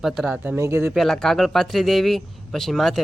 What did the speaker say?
પતરા. તો મેં કીધું પહેલાં કાગળ પાથરી દેવી, પછી માથે.